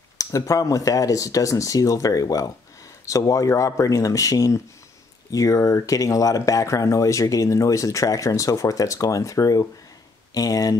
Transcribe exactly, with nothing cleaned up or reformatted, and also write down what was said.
The problem with that is it doesn't seal very well. So while you're operating the machine, you're getting a lot of background noise, you're getting the noise of the tractor and so forth that's going through, and